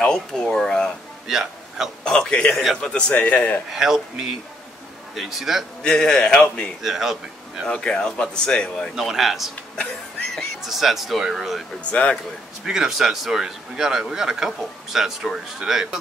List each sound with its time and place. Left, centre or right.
0.0 s speech: centre
1.2 s a sound: centre
2.0 s a man's voice: centre
3.7 s a man's voice: centre
5.8 s speech: centre
6.8 s a man's voice: centre
7.6 s speech: centre
8.9 s a man's voice: centre
11.9 s a man's voice: centre
12.6 s a man's voice: centre